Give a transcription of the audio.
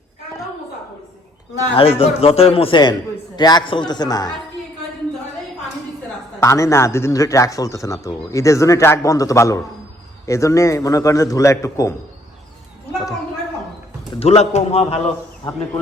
আরে যতই মোছেন ট্র্যাক চলতেছে না, পানি না, দুদিন ধরে ট্র্যাক চলতেছে না তো, ঈদের জন্য ট্র্যাক বন্ধ তো ভালো, এই জন্যে মনে করেন যে ধুলা একটু কম, ধুলা কম হওয়া ভালো। আপনি।